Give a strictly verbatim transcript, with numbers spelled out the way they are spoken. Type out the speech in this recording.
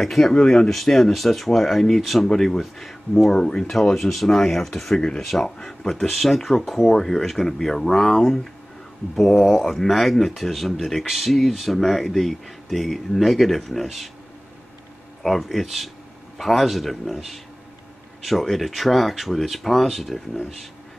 I can't really understand this. That's why I need somebody with more intelligence than I have to figure this out. But the central core here is gonna be a round ball of magnetism that exceeds the, ma the, the negativeness of its positiveness. So it attracts with its positiveness.